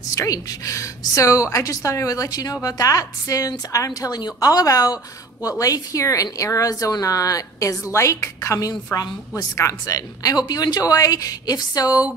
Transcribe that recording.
Strange. So I just thought I would let you know about that since I'm telling you all about what life here in Arizona is like coming from Wisconsin. I hope you enjoy. If so,